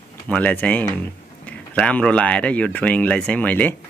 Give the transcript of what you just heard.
मलाई चाहिँ राम्रो लागेर यो ड्रइङलाई चाहिँ मैले।